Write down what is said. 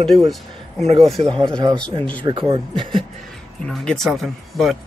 Do is I'm gonna go through the haunted house and just record, you know, get something. But